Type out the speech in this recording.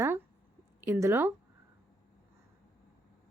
ఇందులో.